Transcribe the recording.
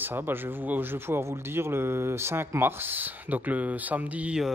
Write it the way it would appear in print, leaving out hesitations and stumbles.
Ça, bah, je vais pouvoir vous le dire le 5 mars, donc le samedi.